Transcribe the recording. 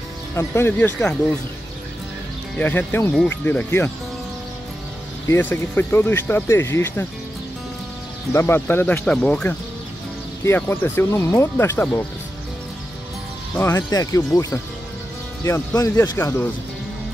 Antônio Dias Cardoso. E a gente tem um busto dele aqui, ó. E esse aqui foi todo o estrategista da Batalha das Tabocas, que aconteceu no Monte das Tabocas. Então a gente tem aqui o busto de Antônio Dias Cardoso.